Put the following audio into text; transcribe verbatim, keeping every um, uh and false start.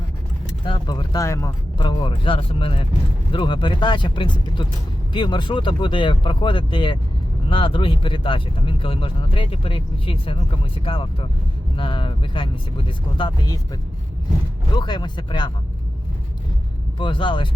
Та повертаємо праворуч. Зараз у мене друга передача. В принципі, тут пів маршрута буде проходити на другій передачі. Там інколи можна на третю переключитися. Ну, кому цікаво, хто на механіці буде складати іспит. Рухаємося прямо. По залишку.